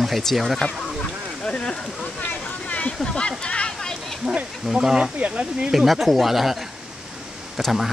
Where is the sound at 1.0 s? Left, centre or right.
Left.